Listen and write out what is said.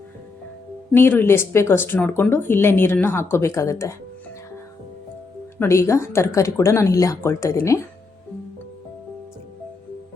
ನೀರು ಇಲ್ಲಿ ಎಷ್ಟು ಬೇಕೋ ಅಷ್ಟು ನೋಡಿಕೊಂಡು ಇಲ್ಲೇ ನೀರನ್ನು ಹಾಕ್ಕೋಬೇಕಾಗತ್ತೆ. ನೋಡಿ, ಈಗ ತರಕಾರಿ ಕೂಡ ನಾನು ಇಲ್ಲೇ ಹಾಕ್ಕೊಳ್ತಾ ಇದ್ದೀನಿ.